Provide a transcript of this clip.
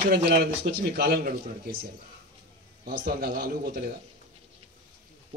జలాలను తీసుకొచ్చి మీ కాళ్ళను కడుగుతున్నాడు కేసీఆర్ గారు. వాస్తవం కాదా? అలుగుపోతలేదా?